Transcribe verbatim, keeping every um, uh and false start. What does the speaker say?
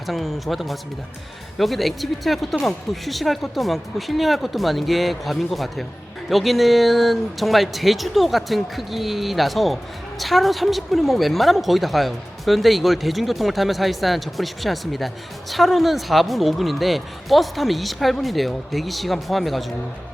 가장 좋았던 것 같습니다. 여기도 액티비티 할 것도 많고 휴식할 것도 많고 힐링할 것도 많은 게 괌인 것 같아요. 여기는 정말 제주도 같은 크기라서 차로 삼십 분이면 웬만하면 거의 다 가요. 그런데 이걸 대중교통을 타면 사실상 접근이 쉽지 않습니다. 차로는 사 분, 오 분인데 버스 타면 이십팔 분이 돼요. 대기시간 포함해가지고.